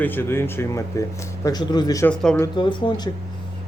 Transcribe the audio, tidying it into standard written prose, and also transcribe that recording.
Чи до іншої мети. Так що, друзі, зараз ставлю телефончик.